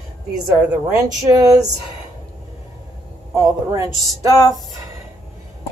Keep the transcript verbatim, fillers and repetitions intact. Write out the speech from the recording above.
These are the wrenches, all the wrench stuff.